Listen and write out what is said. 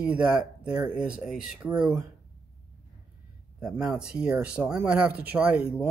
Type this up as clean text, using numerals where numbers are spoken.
See that there is a screw that mounts here, so I might have to try to